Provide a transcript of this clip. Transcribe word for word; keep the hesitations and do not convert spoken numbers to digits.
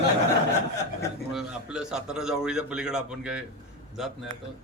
त्यामुळे आपलं सातारा जावळीच्या पलीकडे आपण काय जात नाही आता.